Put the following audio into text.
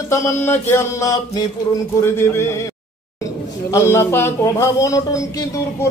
তামান্নাকে আল্লাহ আপনি পূরণ করে দেবেন। আল্লাহ পাক অভাব অনটনকে দূর করে।